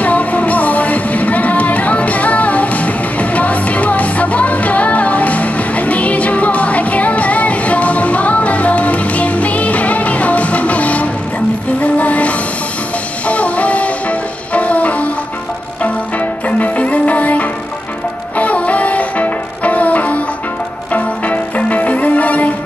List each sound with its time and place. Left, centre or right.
0.0 s music: left